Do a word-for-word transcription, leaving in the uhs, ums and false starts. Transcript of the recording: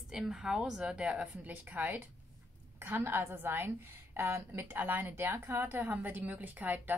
Im Hause der Öffentlichkeit. Kann also sein, äh, mit alleine der Karte haben wir die Möglichkeit, dass